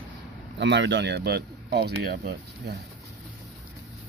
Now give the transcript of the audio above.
I'm not even done yet, but obviously, yeah, but yeah.